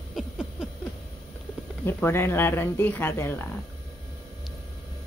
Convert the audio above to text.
I poner la rendija de la.